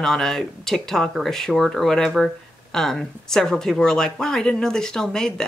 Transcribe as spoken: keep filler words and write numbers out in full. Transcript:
On a TikTok or a short or whatever, um, several people were like, wow, I didn't know they still made that.